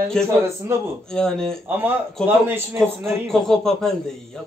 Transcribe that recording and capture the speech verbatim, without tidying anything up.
Yani üç arasında bu. Yani Ama Coco, Coco, Nation hepsinden iyi mi? Coco Papel de iyi ya.